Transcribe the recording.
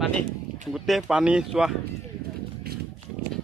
পানী, গোটেই পানী চোৱা।